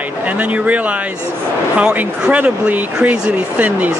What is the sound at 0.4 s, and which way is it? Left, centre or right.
Speech, centre.